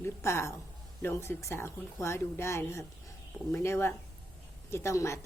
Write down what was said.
หรือเปล่า ลองศึกษาค้นคว้าดูได้นะครับ ผมไม่ได้ว่า จะต้องมา